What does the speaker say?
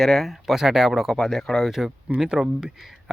અત્યારે પસાટે આપણો કપા દેખાડાયો છે મિત્રો.